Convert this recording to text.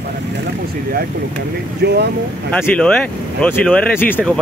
Para mirar la posibilidad de colocarle yo amo a Siloé, o Siloé resiste, compañero.